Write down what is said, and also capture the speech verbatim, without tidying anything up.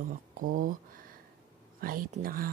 Ako kahit naka.